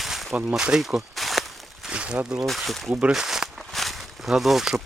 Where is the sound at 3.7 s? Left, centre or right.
Centre.